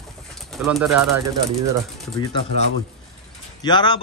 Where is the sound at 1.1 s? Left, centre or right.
Centre.